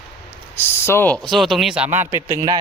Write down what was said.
โซ่ตรงนี้สามารถไปตึงได้